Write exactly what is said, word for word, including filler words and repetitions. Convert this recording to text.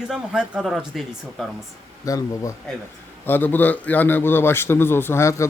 Ama hayat kadar acı değil isotlarımız. Değil mi baba? Evet. Hadi bu da yani bu da başlığımız olsun. Hayat kadar.